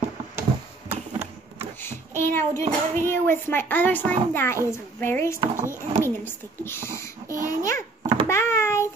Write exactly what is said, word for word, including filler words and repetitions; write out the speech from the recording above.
And I will do another video with my other slime that is very sticky and medium sticky. And yeah, bye!